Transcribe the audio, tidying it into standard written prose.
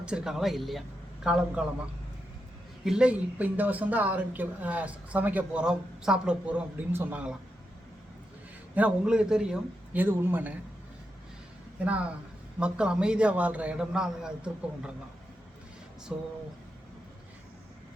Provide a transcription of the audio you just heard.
சமைச்சிருக்காங்களா இல்லையா காலம் காலமாக? இல்லை இப்போ இந்த வருஷம்தான் சமைக்க போகிறோம், சாப்பிட போகிறோம் அப்படின்னு சொன்னாங்களாம். ஏன்னா உங்களுக்கு தெரியும் எது உண்மைன்னு. ஏன்னா மக்கள் அமைதியாக வாழ்கிற இடம்னா அது திருப்பரங்குன்றம் தான். ஸோ.